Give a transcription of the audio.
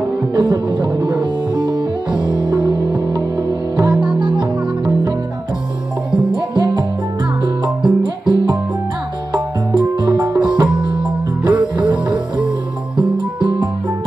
Esok lagi bos. Mbak Tata kok malah mending gitu. Eh, eh, ah, eh, ah.